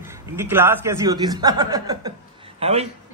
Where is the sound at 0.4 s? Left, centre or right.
Centre.